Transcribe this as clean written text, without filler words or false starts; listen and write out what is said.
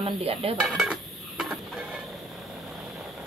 มันเดือดเด้อบัดนี้